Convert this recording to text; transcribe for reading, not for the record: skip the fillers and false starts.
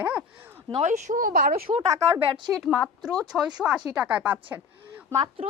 হ্যাঁ, 900-1200 টাকার বেডশিট মাত্র 680 টাকায় পাচ্ছেন, মাত্র।